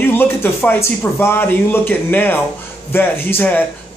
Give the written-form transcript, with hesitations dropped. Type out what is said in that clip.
You look at the fights he provided, and you look at now that he's had